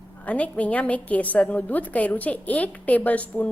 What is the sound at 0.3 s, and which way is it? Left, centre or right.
A woman's voice, left.